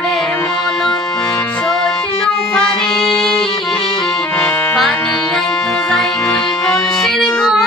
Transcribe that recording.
মনত সইত ন ফারি, ফানি আইতো যাই গই কলসির।